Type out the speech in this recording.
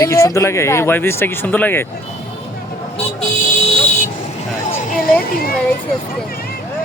কি সুন্দর লাগে এই ওয়াই ব্রিজটা, কি সুন্দর লাগে? আচ্ছা। এলে তিনবার এসেছে।